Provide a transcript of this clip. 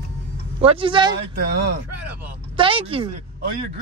What'd you say? Like that, huh? Incredible. Thank you. Oh, you're